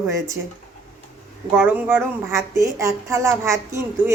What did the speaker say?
হয়েছে। গরম গরম ভাতে এক থালা ভাত কিন্তু।